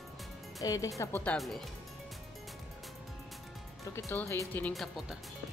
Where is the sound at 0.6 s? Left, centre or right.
Centre.